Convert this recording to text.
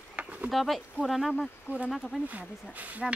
दबाई कोरोनाको पनि खाँदैछ।